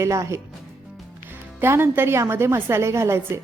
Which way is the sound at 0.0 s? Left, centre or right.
Right.